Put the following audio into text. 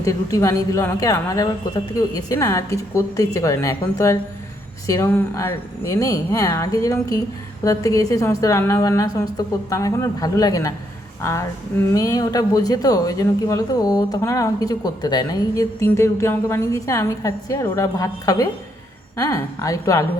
রুটি বানিয়ে দিল আমাকে। আমার আবার কোথা থেকে এসে না আর কিছু করতে ইচ্ছে করে না, এখন তো আর সেরম আর এ নেই। হ্যাঁ, আগে যেরকম কি কোথার থেকে এসে সমস্ত রান্না বান্না সমস্ত করতাম, এখন আর ভালো লাগে না। আর মেয়ে ওটা বোঝে তো, ওই জন্য কী বলো তো, ও তখন আর আমাকে কিছু করতে দেয় না। এই যে তিনটে রুটি আমাকে বানিয়ে দিয়েছে, আমি খাচ্ছি, আর ওরা ভাত খাবে, হ্যাঁ, আর একটু আলু।